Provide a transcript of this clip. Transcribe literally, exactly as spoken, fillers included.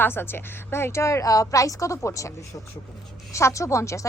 আছে। ভাই, এটার প্রাইস কত পড়ছে? সাতশো পঞ্চাশ। সাতশো পঞ্চাশ।